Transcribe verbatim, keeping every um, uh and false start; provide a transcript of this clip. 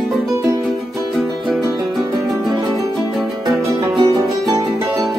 (no speech)